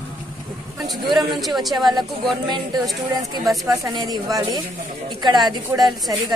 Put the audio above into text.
కొంచెం దూరం నుంచి వచ్చే వాళ్లకు గవర్నమెంట్ స్టూడెంట్స్ కి బస్ పాస్ అనేది ఇవ్వాలి. ఇక్కడ అది కూడా సరిగా.